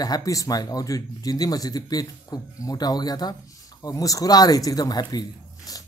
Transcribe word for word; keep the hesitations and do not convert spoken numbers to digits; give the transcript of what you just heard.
Happy smile. और जो जिंदी मछली थी, पेट खूब मोटा हो गया था और मुस्कुरा रही थी एकदम हैप्पी।